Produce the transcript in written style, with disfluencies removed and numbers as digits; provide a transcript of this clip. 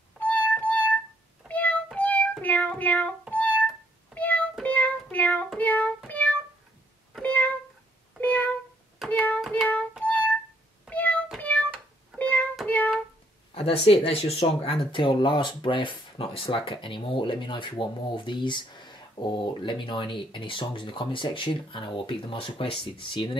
Meow, meow, meow, meow, meow, meow, meow, meow, meow, meow, meow, meow, meow, meow, meow. And that's it, that's your song Undertale Last Breath, Not a Slacker Anymore. Let me know if you want more of these, or let me know any songs in the comment section, and I will pick the most requested. See you in the next.